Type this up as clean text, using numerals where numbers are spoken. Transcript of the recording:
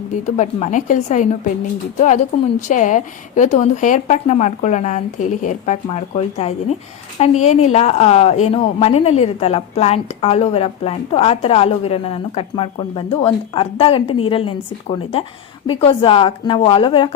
ಮುಗ್ದಿತ್ತು, but ಮನೆ ಕೆಲಸ ಇನ್ನೂ ಪೆಂಡಿಂಗ್ ಇತ್ತು. ಅದಕ್ಕೂ ಮುಂಚೆ ಇವತ್ತು ಒಂದು ಹೇರ್ ಪ್ಯಾಕ್ನ ಮಾಡ್ಕೊಳ್ಳೋಣ ಅಂತ ಹೇಳಿ ಹೇರ್ ಪ್ಯಾಕ್ ಮಾಡ್ಕೊಳ್ತಾ ಇದ್ದೀನಿ. ಆ್ಯಂಡ್ ಏನಿಲ್ಲ, ಏನು ಮನೆಯಲ್ಲಿರುತ್ತಲ್ಲ plant, aloe vera plant, ಆ ಥರ ಆಲೋವೆರಾನ ನಾನು ಕಟ್ ಮಾಡ್ಕೊಂಡು ಬಂದು ಒಂದು ಅರ್ಧ ಗಂಟೆ ನೀರಲ್ಲಿ ನೆನೆಸಿಟ್ಕೊಂಡಿದ್ದೆ. Because ನಾವು ಆಲೋವೆರಾ.